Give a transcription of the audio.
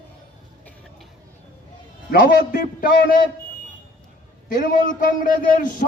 নবদ্বীপ টাউনের তৃণমূল কংগ্রেসের।